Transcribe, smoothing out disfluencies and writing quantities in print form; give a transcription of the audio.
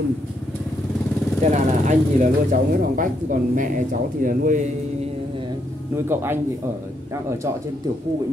Thế là anh thì là nuôi cháu Nguyễn Hoàng Bách, còn mẹ cháu thì là nuôi cậu anh thì đang ở trọ trên tiểu khu.